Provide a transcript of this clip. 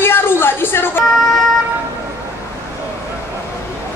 იარულად, ისე როგორც.